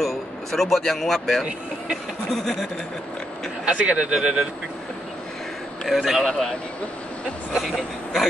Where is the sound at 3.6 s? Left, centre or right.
Right.